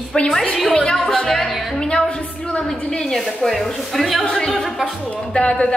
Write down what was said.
Понимаешь, у меня уже слюновыделение такое, уже У меня уже тоже пошло. Да.